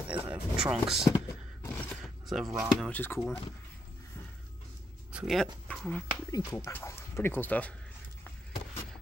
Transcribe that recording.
They also have Trunks. They also have Ramen, which is cool. So yeah, pretty cool. Pretty cool stuff.